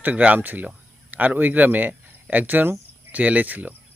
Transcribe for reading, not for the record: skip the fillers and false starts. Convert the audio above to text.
একটা গ্রাম ছিল, আর ওই গ্রামে একজন জেলে ছিল।